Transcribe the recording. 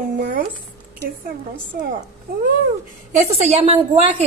Más, qué sabroso. Estos se llaman guajes.